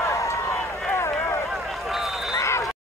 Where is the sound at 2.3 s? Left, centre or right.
Left.